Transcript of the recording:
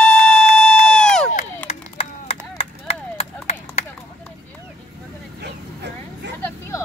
Very good. Okay, so what we're gonna do is we're gonna take turns. How'd that feel?